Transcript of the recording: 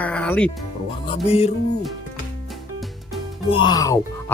Berwarna biru. Wow,